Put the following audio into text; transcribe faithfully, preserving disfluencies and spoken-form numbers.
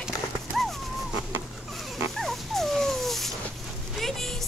Babies.